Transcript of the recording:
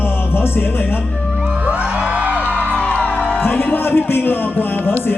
ขอเสียงหน่อยครับ ใครคิดว่าพี่ปิงหล่อกว่าขอเสียง